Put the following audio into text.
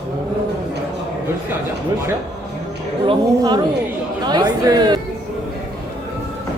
10시 아니야? 10시야? 몰라. 바로 나이스.